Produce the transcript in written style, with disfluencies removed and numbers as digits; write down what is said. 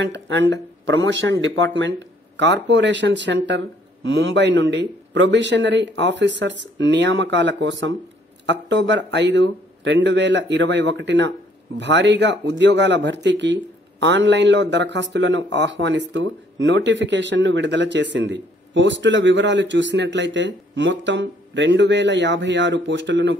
And Promotion Department, Corporation Centre, Mumbai నుండి probationary officers నియామకాల కోసం అక్టోబర్ 5, 2021న భారీగా ఉద్యోగాల భర్తీకి ఆన్లైన్లో దరఖాస్తులను ఆహ్వానిస్తూ నోటిఫికేషన్ను విడుదల చేసింది. పోస్టుల వివరాలు చూసినట్లయితే మొత్తం 2056 పోస్టులను.